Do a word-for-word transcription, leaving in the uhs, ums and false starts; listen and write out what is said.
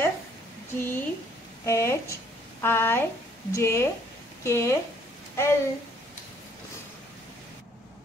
F G H I J K L.